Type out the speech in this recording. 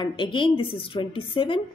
And again this is 27.